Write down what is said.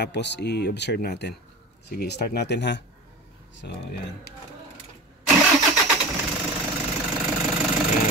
Tapos i-observe natin. Sige, start natin ha. So, yan.